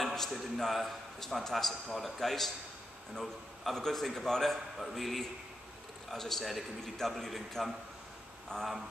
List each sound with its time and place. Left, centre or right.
0.0 s a sound: centre
0.6 s a man's voice: centre
8.5 s a man's voice: centre